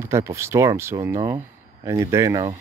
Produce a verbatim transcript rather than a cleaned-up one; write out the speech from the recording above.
Type of storm soon, no? Any day now.